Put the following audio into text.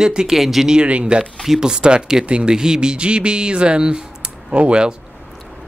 Genetic engineering that people start getting the heebie-jeebies and oh well.